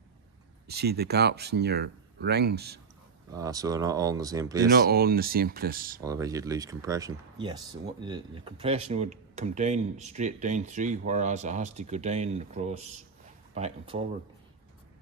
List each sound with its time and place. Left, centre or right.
0.7 s speech: right
3.3 s speech: centre
4.6 s speech: right
5.9 s speech: centre